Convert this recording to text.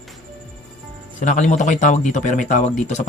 So nakalimutan ko yung tawag dito pero may tawag dito sa